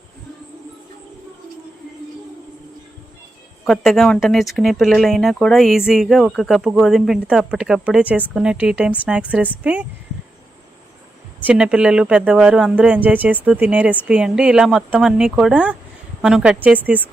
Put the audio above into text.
కొత్తగా వంట నేర్చుకునే పిల్లలైనా కూడా ఈజీగా ఒక కప్పు గోధుమ పిండితో అప్పటికప్పుడే చేసుకునే tea time snacks recipe. చిన్నపిల్లలు, పెద్దవారు అందరూ ఎంజాయ్ చేస్తూ తినే రెసిపీ అండి. ఇలా మొత్తం అన్నీ కూడా మనం కట్ చేసి.